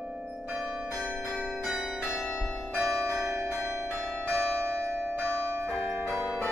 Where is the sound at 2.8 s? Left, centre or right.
Centre.